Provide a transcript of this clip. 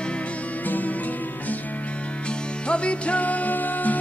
Of eternity.